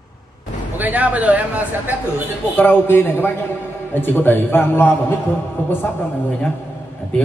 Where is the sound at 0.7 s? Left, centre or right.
Right.